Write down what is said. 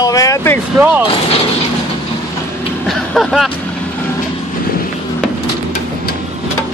Oh man, that thing's strong.